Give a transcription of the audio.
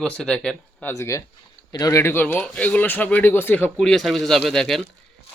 করছি দেখেন, আজকে এটাও রেডি করব। এগুলো সব রেডি করছি, সব কুরিয়ার সার্ভিসে যাবে দেখেন।